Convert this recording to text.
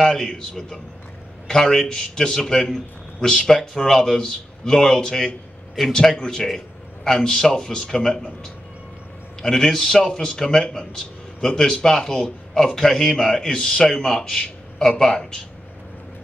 Values with them: courage, discipline, respect for others, loyalty, integrity, and selfless commitment. And it is selfless commitment that this Battle of Kohima is so much about.